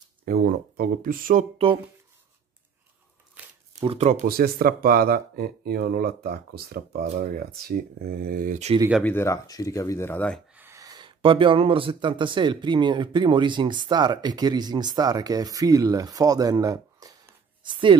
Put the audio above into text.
E uno poco più sotto. Purtroppo si è strappata e io non l'attacco strappata, ragazzi. Ci ricapiterà, ci ricapiterà, dai. Poi abbiamo il numero 76, il primo Rising Star, e che Rising Star, che è Phil Foden. Stella.